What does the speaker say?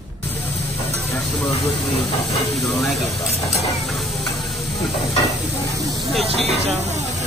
Vegetable good for you. If you don't like it. The cheese on.